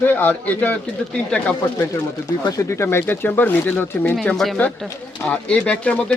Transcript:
আর এটা কিন্তু তিনটা কম্পার্টমেন্টের মধ্যে, দুই পাশে দুইটা magnet chamber, middle হচ্ছে মেইন চেম্বারটা। আর এই ব্যাগটার মধ্যে।